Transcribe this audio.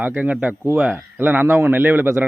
ஆக்கங்கட்டா கூவை எல்லாம் நான் தான் உங்கள் நெல்லையில் பேசுகிறேன்.